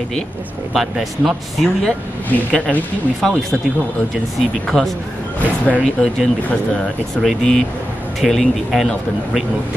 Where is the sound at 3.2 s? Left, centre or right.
Centre.